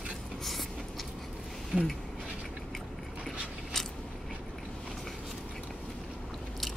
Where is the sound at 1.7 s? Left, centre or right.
Centre.